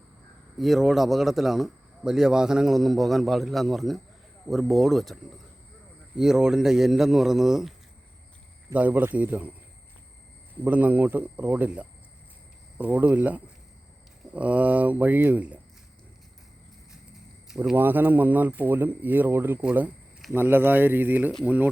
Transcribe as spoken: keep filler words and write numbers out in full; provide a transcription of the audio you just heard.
ഈ റോഡ് അപകടത്തിലാണ്, വലിയ വാഹനങ്ങളൊന്നും പോകാൻ പാടില്ല എന്ന് പറഞ്ഞ് ഒരു ബോർഡ് വെച്ചിട്ടുണ്ട്. ഈ റോഡിന്റെ എൻഡെന്ന് പറയുന്നത് ഇതാ ഇവിടെ തീരുകയാണ്. ഇവിടുന്ന് അങ്ങോട്ട് റോഡില്ല, റോഡുമില്ല, വഴിയുമില്ല. ഒരു വാഹനം വന്നാൽ പോലും ഈ റോഡിൽ കൂടെ നല്ലതായ രീതിയിൽ മുന്നോട്ട്.